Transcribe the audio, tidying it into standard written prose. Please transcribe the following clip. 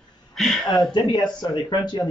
Debbie asks, are they crunchy on